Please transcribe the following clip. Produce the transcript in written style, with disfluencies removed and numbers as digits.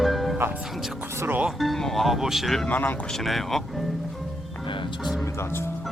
아, 산책 코스로 한번 와보실 만한 곳이네요. 네, 좋습니다. 아주.